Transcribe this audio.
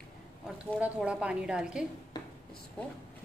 और थोड़ा थोड़ा पानी डाल के इसको।